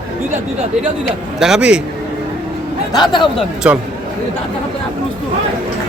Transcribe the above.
দুই দাঁত, দুই দাঁত, এটা দুই দাঁত। দেখাবি? দাঁত দেখাবো তো আমি। চল। দাঁত দেখাবো আপনি।